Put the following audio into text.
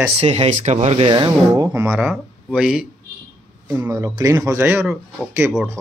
ऐसे है इसका भर गया है वो हमारा वही मतलब क्लीन हो जाए और ओके बोर्ड हो।